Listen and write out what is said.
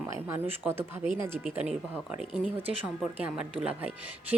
মানুষ কতভাবেই না জীবিকা নির্বাহ করে। ইনি হচ্ছে সম্পর্কে আমার দুলাভাই। সে।